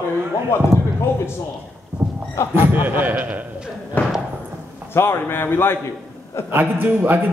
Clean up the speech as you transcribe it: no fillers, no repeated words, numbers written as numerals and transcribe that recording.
Baby. One more, do the COVID song. Sorry, man. We like you. I could do.